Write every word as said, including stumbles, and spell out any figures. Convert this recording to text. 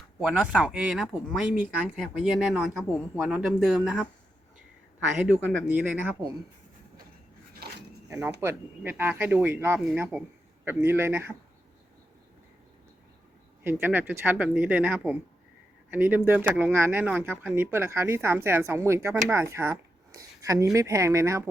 หัวน็อตเสา A นะผมไม่มีการขยับเขยื้อนแน่นอนครับผม หัวน็อตเดิมๆนะครับ ถ่ายให้ดูกันแบบนี้เลยนะครับผม เดี๋ยวน้องเปิดเมตาให้ดูอีกรอบนึงนะครับผม แบบนี้เลยนะครับ เห็นกันแบบชัดๆแบบนี้เลยนะครับผม อันนี้เดิมๆจากโรงงานแน่นอนครับ คันนี้เปิดราคาที่ สามแสนสองหมื่นเก้าพัน บาทครับ คันนี้ไม่แพงเลยนะครับผม